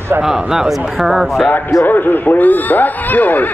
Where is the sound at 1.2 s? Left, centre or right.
Centre.